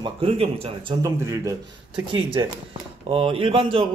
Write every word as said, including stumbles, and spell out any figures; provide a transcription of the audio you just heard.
막 그런 경우 있잖아요. 전동 드릴들 특히 이제 어 일반적으로.